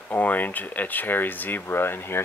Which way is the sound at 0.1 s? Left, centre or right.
Left.